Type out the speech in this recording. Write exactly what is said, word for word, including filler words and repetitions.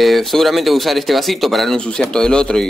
Eh, seguramente voy a usar este vasito para no ensuciar todo el otro y